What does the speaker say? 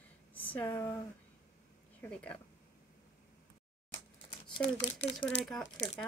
So here we go. So this is what I got for